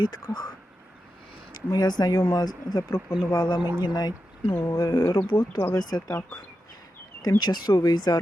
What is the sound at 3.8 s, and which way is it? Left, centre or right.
Speech, left.